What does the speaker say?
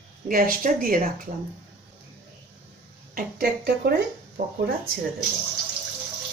গ্যাসটা দিয়ে রাখলাম। একটা একটা করে পকোড়া ছেড়ে দেব।